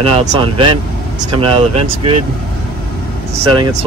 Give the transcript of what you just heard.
Now it's on vent. It's coming out of the vents good. It's setting its.